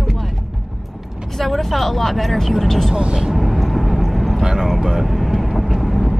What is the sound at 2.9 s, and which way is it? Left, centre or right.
Speech, right.